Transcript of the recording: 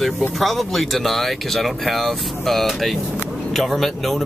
They will probably deny because I don't have a government known.